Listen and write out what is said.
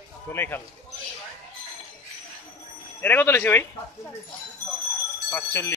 ধোলাইখাল। এটা কত লেছে ভাই? 45।